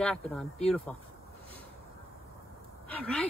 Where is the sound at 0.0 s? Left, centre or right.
Centre.